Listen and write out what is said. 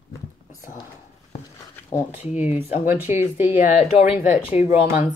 So I want to use, I'm going to use the Doreen Virtue Romance.